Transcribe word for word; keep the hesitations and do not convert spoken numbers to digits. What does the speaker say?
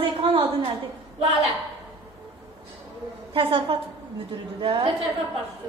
Z K-nın adı nədir? Lalə. Təsərrüfat müdiridir də. Təsərrüfat başçısı.